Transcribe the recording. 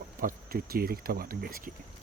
Pas cuci tu kito buat tubik sikit.